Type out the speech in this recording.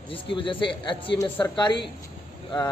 जिसकी वजह से HCA में सरकारी।